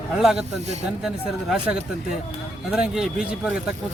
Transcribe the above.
ಹಳ್ಳಾಗುತ್ತಂತೆ, ತೆನೆ ತೆನೆ ಸೇರಿದ್ರೆ ರಾಶಿ ಆಗುತ್ತಂತೆ. ಅದರಂಗೆ ಬಿಜೆಪಿ ಅವರಿಗೆ ತಕ್ಕ.